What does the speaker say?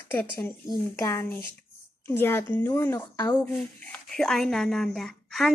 Ihn gar nicht. Sie hatten nur noch Augen füreinander.